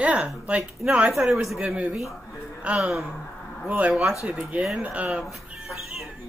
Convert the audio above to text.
Yeah, like, no, I thought it was a good movie. Will I watch it again?